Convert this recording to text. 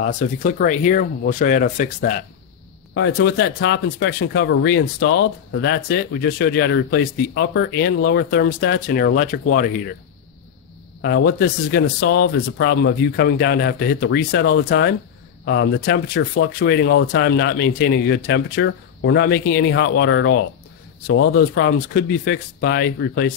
So if you click right here, we'll show you how to fix that. All right, so with that top inspection cover reinstalled, that's it. We just showed you how to replace the upper and lower thermostats in your electric water heater. What this is going to solve is the problem of you coming down to have to hit the reset all the time, the temperature fluctuating all the time, not maintaining a good temperature, or not making any hot water at all. So all those problems could be fixed by replacing